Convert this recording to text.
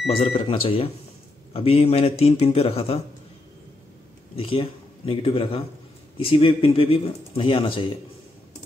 Buzzer पे रखना चाहिए। अभी मैंने 3 पिन पे रखा था, देखिए नेगेटिव पे रखा, किसी भी पिन पे भी नहीं आना चाहिए।